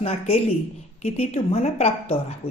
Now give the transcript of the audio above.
केली की ती तुम्हाला प्राप्त होईल.